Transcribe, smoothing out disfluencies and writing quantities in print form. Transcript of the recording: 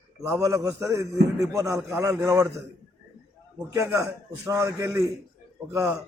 లాభాలకు వస్తుంది. డిపో 4 కాలాలు నిలబడుతుంది. ముఖ్యంగా హుస్నాబాద్కి వెళ్ళి ఒక